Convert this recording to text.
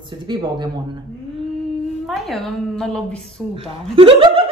Tipo i Pokémon. Ma io non l'ho vissuta.